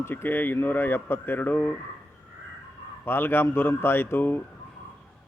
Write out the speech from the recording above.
ಸಂಚಿಕೆ 272. ಪಹಲ್ಗಾಮ್ ದುರಂತ ಆಯಿತು.